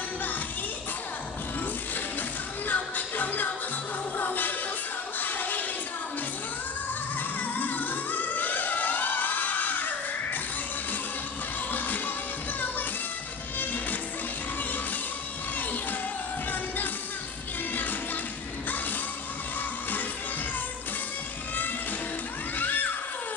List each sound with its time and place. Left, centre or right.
2.7 s music: left
7.3 s music: left
11.7 s music: left
22.6 s music: left